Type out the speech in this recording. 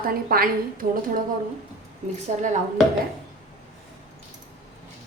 आणि पाणी थोडं थोडं करून मिक्सरला लावून घेऊया.